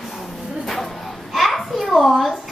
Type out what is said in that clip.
As he was.